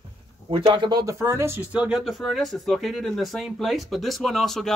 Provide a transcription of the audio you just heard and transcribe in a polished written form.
We talked about the furnace. You still get the furnace. It's located in the same place, but this one also got